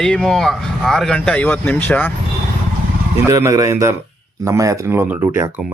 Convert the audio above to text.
Time 6 ಗಂಟೆ 50 ನಿಮಿಷ. ಇಂದಿರಾನಗರದಿಂದ ನಮ್ಮ ಯಾತ್ರೆನಲ್ಲಿ ಒಂದು ಡ್ಯೂಟಿ ಹಾಕೊಂಡ್.